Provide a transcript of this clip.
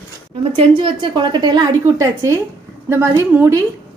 நம்ம செஞ்சு வச்ச கொழுக்கட்டையெல்லாம் அடுக்கி விட்டாச்சு. இந்த மாதிரி மூடி.